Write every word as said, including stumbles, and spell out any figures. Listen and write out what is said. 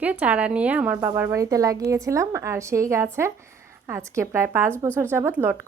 চারা নিয়ে আমার বাবার বাড়িতে লাগিয়েছিলাম, আর সেই গাছে আজকে প্রায় পাঁচ বছর যাবৎ লটকন।